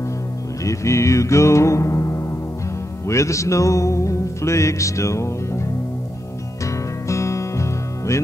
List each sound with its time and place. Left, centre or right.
0.7 s music: left
6.6 s music: left